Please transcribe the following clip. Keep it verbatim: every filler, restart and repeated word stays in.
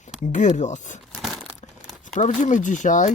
Gyros. Sprawdzimy dzisiaj.